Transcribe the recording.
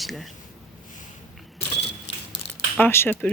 Ahşap.